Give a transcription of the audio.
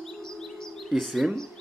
İsim.